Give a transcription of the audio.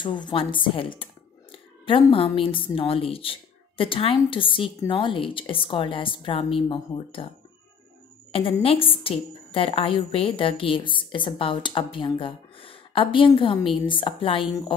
Improve one's health. Brahma means knowledge. The time to seek knowledge is called as Brahmi Muhurta. And the next tip that Ayurveda gives is about Abhyanga. Abhyanga means applying